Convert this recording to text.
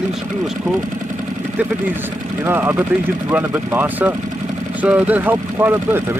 Screw was cool. It definitely is, you know, I got the engine to run a bit nicer, so that helped quite a bit. I